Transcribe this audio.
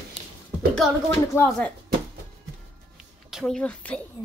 We gotta go in the closet. Can we even fit in?